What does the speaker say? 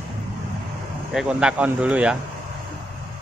Oke, kontak on dulu ya.